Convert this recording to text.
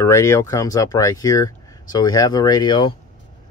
The radio comes up right here. So we have the radio.